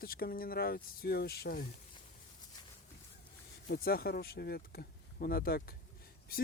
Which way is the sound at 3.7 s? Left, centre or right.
Left.